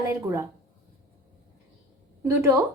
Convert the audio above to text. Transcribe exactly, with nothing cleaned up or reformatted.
চালের গুঁড়া, দুটো।